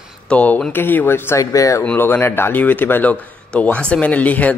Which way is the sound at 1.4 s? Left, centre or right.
Left.